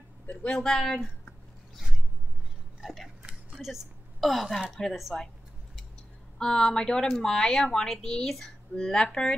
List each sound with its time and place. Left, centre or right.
0.6 s speech: centre
2.8 s speech: centre
3.3 s a sound: centre
3.6 s a woman's voice: centre
6.3 s speech: centre